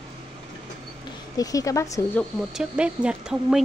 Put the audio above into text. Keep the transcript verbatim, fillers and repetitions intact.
Thì khi các bác sử dụng một chiếc bếp Nhật thông minh.